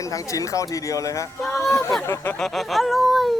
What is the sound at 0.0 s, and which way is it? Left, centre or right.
Speech, left.